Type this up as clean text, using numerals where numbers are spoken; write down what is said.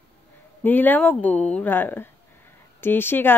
နေလည်းမပူဒါဒီရှေ့က။